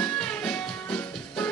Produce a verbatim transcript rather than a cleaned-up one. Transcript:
(no speech)